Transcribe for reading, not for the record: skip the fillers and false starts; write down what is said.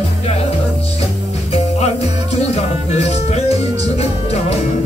Yes, I stood on the stage of the dawn.